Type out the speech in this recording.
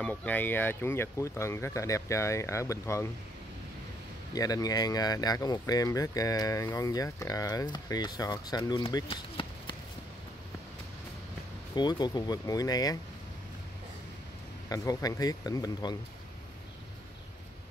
Một ngày Chủ nhật cuối tuần rất là đẹp trời ở Bình Thuận. Gia đình Ngàn đã có một đêm rất ngon giấc ở resort Sandune Beach, cuối của khu vực Mũi Né, thành phố Phan Thiết, tỉnh Bình Thuận.